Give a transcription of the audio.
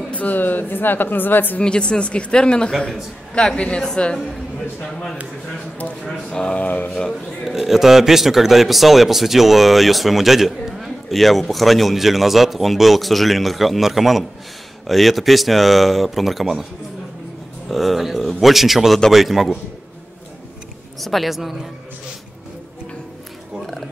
Не знаю, как называется в медицинских терминах. Капельница. Капельница. Эту песню, когда я писал, я посвятил ее своему дяде. Я его похоронил неделю назад. Он был, к сожалению, наркоманом. И эта песня про наркоманов. Больше ничего добавить не могу. Соболезнования.